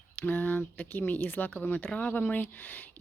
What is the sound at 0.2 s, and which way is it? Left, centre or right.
Speech, left.